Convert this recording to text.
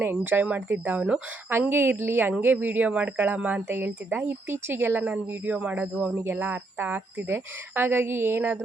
Enjoy ಮಾಡ್ತಿದ್ದ ಅವನು. ಹಂಗೆ ಇರಲಿ, ಹಂಗೆ ವೀಡಿಯೋ ಮಾಡ್ಕೊಳ್ಳಮ್ಮ ಅಂತ ಹೇಳ್ತಿದ್ದ. ಇತ್ತೀಚೆಗೆಲ್ಲ ನಾನು ವೀಡಿಯೋ ಮಾಡೋದು ಅವನಿಗೆಲ್ಲ ಅರ್ಥ ಆಗ್ತಿದೆ. ಹಾಗಾಗಿ ಏನಾದರೂ.